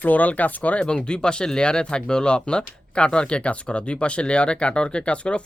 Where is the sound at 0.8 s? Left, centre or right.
Centre.